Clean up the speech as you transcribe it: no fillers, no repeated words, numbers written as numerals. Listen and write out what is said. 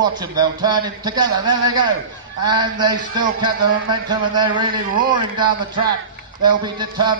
Watch them, they'll turn it together. There they go. And they still kept the momentum and they're really roaring down the track. They'll be determined.